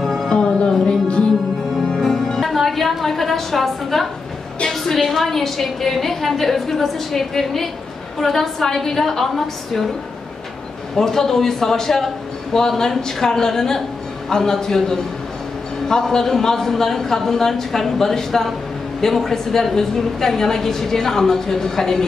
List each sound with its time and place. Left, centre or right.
0.3 s music: left
2.0 s music: centre
4.6 s a woman's voice: centre
11.0 s a woman's voice: centre